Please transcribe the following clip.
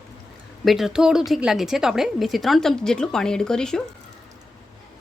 Better થોડું thick લાગે છે તો આપણે 2થી 3 ચમચી જેટલું પાણી એડ કરીશું.